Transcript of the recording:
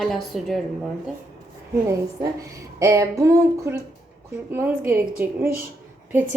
Hala sürüyorum bu arada. Neyse. Bunu kurutmanız gerekecekmiş. Peçe.